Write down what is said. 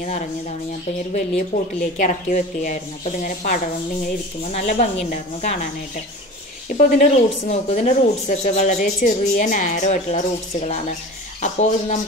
നിറഞ്ഞതാണ്. ഞാൻ ഇപ്പോൾ ഒരു വലിയ പോട്ടിലേക്ക് ഇറക്കി വെക്കുകയായിരുന്നു. അപ്പോൾ ഇതിങ്ങനെ പടർന്നിങ്ങനെ ഇരിക്കുമ്പോൾ നല്ല ഭംഗിയുണ്ടായിരുന്നു കാണാനായിട്ട്. ഇപ്പോൾ ഇതിന്റെ റൂട്ട്സ് നോക്കൂ. ഇതിന്റെ റൂട്ട്സൊക്കെ വളരെ ചെറിയ നാരോ ആയിട്ടുള്ള റൂട്ട്സുകളാണ്. അപ്പോൾ ഇത് നമുക്ക്